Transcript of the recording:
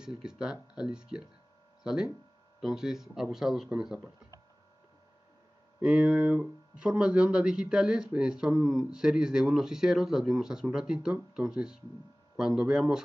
El que está a la izquierda, ¿sale? Entonces, abusados con esa parte. Formas de onda digitales son series de unos y ceros, las vimos hace un ratito. Entonces, cuando veamos